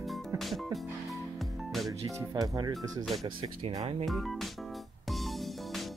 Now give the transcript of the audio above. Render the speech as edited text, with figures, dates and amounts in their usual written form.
Another GT500. This is like a 69 maybe?